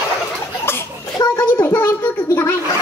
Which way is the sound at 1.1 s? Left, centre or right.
Left.